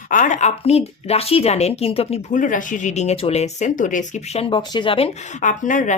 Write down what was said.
আর আপনি রাশি জানেন কিন্তু আপনি ভুল রাশির রিডিংয়ে চলে এসেছেন, তো ডেসক্রিপশন বক্সে যাবেন, আপনার।